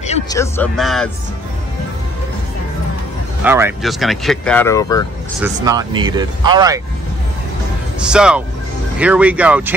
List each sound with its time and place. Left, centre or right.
0.0 s music: left
0.4 s speech: centre
3.4 s speech: centre
5.4 s speech: centre
8.1 s speech: centre